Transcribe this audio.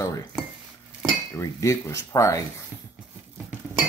The ridiculous price.